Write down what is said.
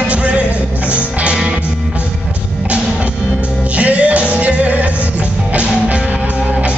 Dress. Yes, yes.